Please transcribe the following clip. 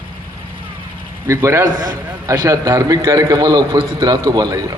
मी बऱ्याच अशा धार्मिक कार्यक्रमाला उपस्थित राहतो बालाजीराव.